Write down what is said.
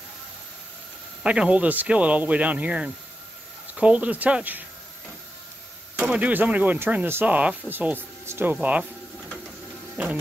I can hold this skillet all the way down here, and it's cold to the touch. What I'm going to do is I'm going to go ahead and turn this off, this whole stove off, and